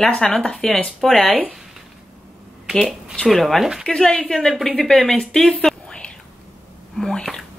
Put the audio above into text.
Las anotaciones por ahí. Qué chulo, ¿vale? Que es la edición del Príncipe de Mestizo. Muero, muero.